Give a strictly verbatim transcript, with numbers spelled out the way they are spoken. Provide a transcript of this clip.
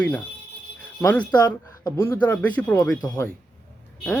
না। মানুষ তার বন্ধু দ্বারা বেশি প্রভাবিত হয়। হ্যাঁ।